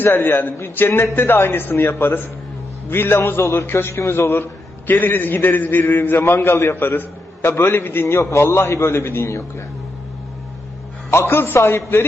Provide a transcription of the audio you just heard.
Güzel yani. Cennette de aynısını yaparız. Villamız olur, köşkümüz olur. Geliriz gideriz birbirimize, mangal yaparız. Ya böyle bir din yok. Vallahi böyle bir din yok yani. Akıl sahipleri.